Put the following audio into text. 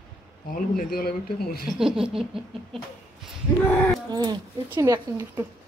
మామూలుగా ఎందుకు అలా పెట్టావు? ఇచ్చింది అక్క గిఫ్ట్.